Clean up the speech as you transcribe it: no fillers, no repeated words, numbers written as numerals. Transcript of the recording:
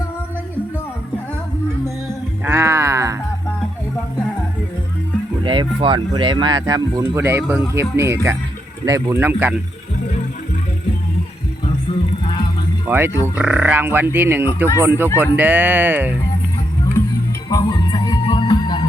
ผู้ใดฟ้อน ผู้ใดมาทำบุญ ผู้ใดเบิ่งคลิปนี้ก็ได้บุญนำกัน ขอให้ถูกรางวัลที่ 1 ทุกคนทุกคนเด้อ